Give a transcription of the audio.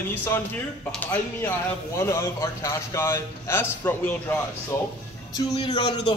Nissan here. Behind me I have one of our Qashqai S front wheel drive. So 2 liter under the